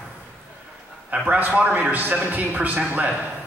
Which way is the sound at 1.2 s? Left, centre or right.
Right.